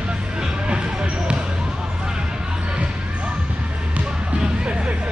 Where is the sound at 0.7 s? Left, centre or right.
Right.